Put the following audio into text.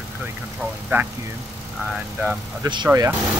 Controlling vacuum, and I'll just show you.